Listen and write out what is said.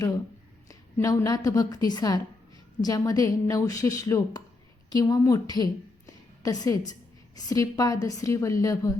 नवनाथ भक्तिसार, ज्यामध्ये 900 श्लोक किंवा मोठे, तसेच श्रीपाद श्रीवल्लभ.